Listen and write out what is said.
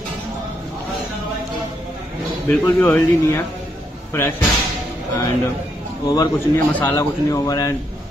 बिल्कुल भी ऑयली नहीं है, फ्रेश है एंड ओवर कुछ नहीं है, मसाला कुछ नहीं ओवर है।